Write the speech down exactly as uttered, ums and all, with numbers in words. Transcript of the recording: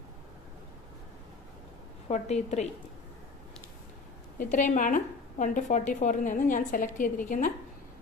Forty three. ഇത്രയുമാണ് one two forty ഫോറിൽ നിന്ന് ഞാൻ സെലക്ട് ചെയ്തിരിക്കുന്ന.